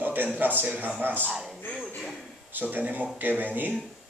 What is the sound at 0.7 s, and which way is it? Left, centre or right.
Speech, right.